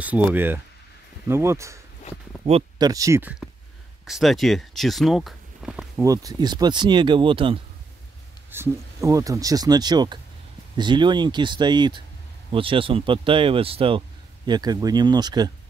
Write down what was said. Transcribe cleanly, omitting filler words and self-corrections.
Условия. Ну вот, вот торчит, кстати, чеснок. Вот из-под снега, вот он, чесночок. Зелененький стоит. Вот сейчас он подтаивать стал. Я как бы немножко.